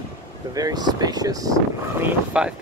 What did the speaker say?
A very spacious, clean 5.